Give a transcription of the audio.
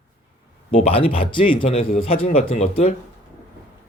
뭐 많이 봤지? 인터넷에서 사진 같은 것들?